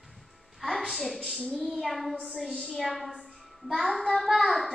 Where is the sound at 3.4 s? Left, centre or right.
Centre.